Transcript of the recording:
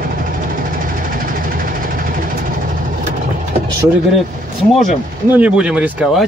Шурик говорит, сможем, но не будем рисковать.